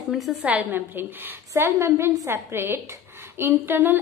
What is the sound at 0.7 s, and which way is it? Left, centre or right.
Speech, right.